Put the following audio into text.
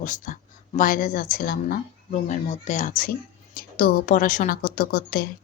অবস্থা। বাইরে যাচ্ছিলাম না, রুমের মধ্যে আছি। তো পড়াশোনা করতে করতে।